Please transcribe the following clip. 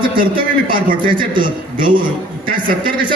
कर्तव्य मी पार पाडतो. याच्यात काय सरकार कशा?